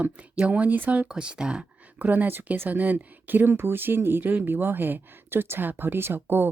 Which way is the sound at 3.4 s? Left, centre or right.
Right.